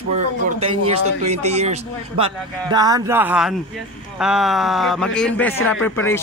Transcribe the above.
For 10 years to 20 years. But dahan-dahan, mag-invest sila preparation.